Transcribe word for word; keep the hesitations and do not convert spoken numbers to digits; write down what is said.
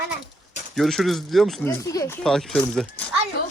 Görüşürüz diyor musunuz takipçilerimize?